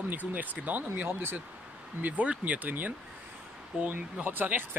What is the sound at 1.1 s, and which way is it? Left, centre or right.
Speech, right.